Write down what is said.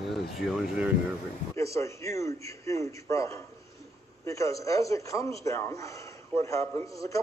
Yeah, it's geoengineering and everything. It's a huge, huge problem. Because as it comes down, what happens is a couple